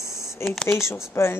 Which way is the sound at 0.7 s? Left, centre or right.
Left.